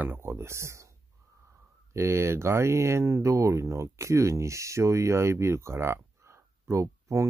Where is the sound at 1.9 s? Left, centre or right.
Right.